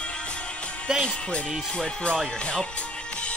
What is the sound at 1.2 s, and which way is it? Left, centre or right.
Speech, left.